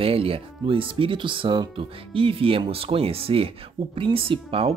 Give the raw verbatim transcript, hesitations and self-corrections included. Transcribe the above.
Velha, no Espírito Santo, e viemos conhecer o principal